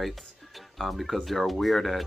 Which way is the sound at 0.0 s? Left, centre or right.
Centre.